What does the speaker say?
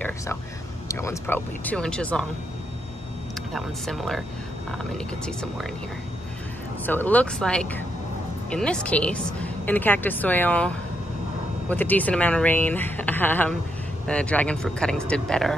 So that one's probably 2 inches long. That one's similar, and you can see some more in here. So it looks like in this case, in the cactus soil with a decent amount of rain, the dragonfruit cuttings did better.